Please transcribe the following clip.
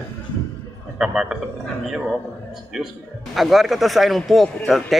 Acabar com essa pandemia logo, se Deus quiser. Agora que eu tô saindo um pouco, até